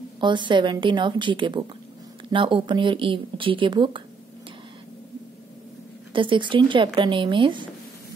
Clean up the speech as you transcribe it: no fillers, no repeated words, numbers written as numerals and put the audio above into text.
Or 17 of GK book. Now open your GK book. The 16th chapter name is